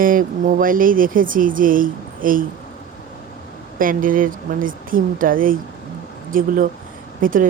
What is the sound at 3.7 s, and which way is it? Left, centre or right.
Speech, right.